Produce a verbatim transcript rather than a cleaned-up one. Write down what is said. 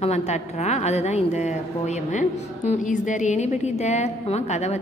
அவன் தட்டுறான். அதுதான் இந்த போயமு. Is there anybody there? அவன் கதவை.